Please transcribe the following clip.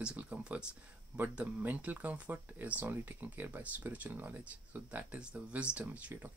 Physical comforts, but the mental comfort is only taken care by spiritual knowledge. So that is the wisdom which we are talking.